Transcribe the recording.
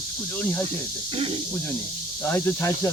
꾸준히 하셔야 돼. 꾸준히. 하여튼 잘 시작.